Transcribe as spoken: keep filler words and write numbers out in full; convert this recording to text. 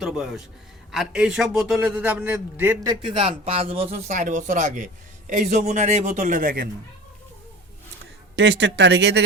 বয়স। আর এইসব বোতলে যদি আপনি ডেট দেখতে যান, পাঁচ বছর চার বছর আগে। এই যমুনার এই বোতলটা দেখেন, টেস্টের তারিখ এই।